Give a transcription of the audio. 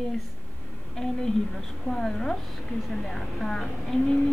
Es elegir los cuadros que se le da acá en.